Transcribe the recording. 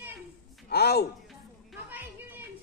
Ау.